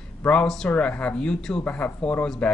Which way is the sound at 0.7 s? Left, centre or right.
Left.